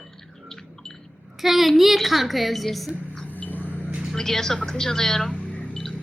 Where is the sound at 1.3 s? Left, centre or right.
Centre.